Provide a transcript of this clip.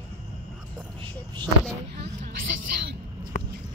What's that sound?